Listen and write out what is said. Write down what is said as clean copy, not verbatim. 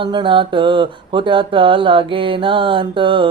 अंगणात, होत्याचा लागेना अंत.